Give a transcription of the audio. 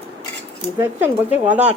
দেখছেন, বলছে গলা।